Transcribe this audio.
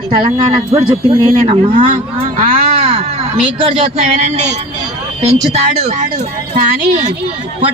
తెలంగాణకు కూడా చెప్పింది నేనేనమ్మా. మీకు కూడా చూస్తున్నా వినండి, పెంచుతాడు కానీ.